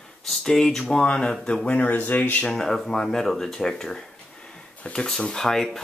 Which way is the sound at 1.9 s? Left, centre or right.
Left.